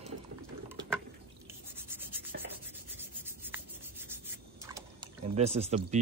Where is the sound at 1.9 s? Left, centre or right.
Centre.